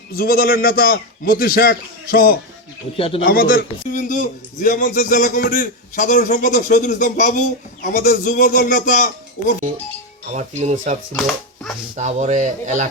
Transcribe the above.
যুবদলের নেতা মতি শেখ সহ আমাদের বিন্দু জিয়া মঞ্চের জেলা কমিটির সাধারণ সম্পাদক শহীদুল ইসলাম বাবু, আমাদের যুবদল নেতা আমার টিউনু সাহেব ছিল, তারপরে এলাকা।